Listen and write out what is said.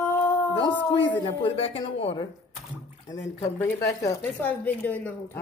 Don't squeeze it. Now put it back in the water. And then come bring it back up. That's what I've been doing the whole time.